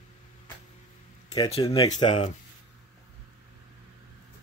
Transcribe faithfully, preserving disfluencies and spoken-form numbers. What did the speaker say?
Catch you next time.